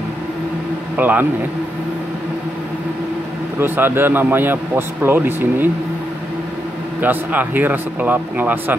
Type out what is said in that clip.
pelan ya. Terus ada namanya post flow di sini, gas akhir setelah pengelasan.